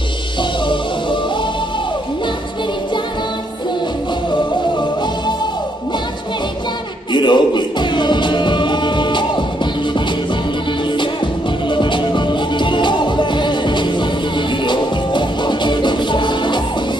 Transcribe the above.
Get ugly. Get ugly.